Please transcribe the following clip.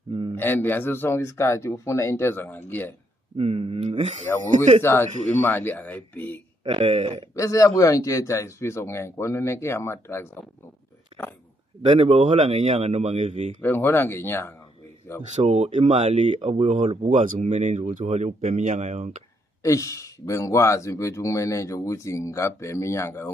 And ngaso sonke isikhathi ufuna into eza ngakuyena. Yabo, okwesithathu imali akayibheki. Bese yabuya into ethi ayisifiso ngeke wena unenkinga yama-drugs. Then bewuhola ngenyanga noma ngeviki? Bengihola ngenyanga mfethu, yabo. So imali obuyihola ubukwazi ukumanage ukuthi uhole ubhema inyanga yonke? Eish, bengikwazi mfethu ukumanage ukuthi ngingabhema inyanga.